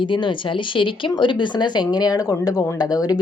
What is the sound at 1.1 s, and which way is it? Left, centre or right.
A woman's voice, left.